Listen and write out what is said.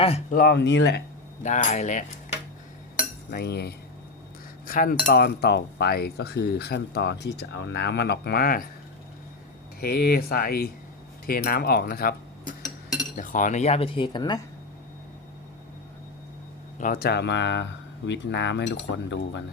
อ่ะรอบนี้แหละ ได้แล้ว ใน ขั้นตอนต่อไปก็คือขั้นตอนที่จะเอาน้ำมันออกมา เทใส่เทน้ำออกนะครับ เดี๋ยวขออนุญาตไปเทกันนะ เราจะมาวิทน้ำให้ทุกคนดูกันนะ